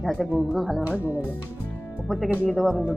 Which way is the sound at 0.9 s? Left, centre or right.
Right.